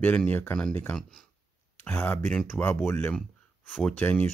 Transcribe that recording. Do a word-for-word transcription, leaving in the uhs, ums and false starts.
Bee le niyo kanandi kaŋ ha biriŋ tubaabolu lem fo Chinese.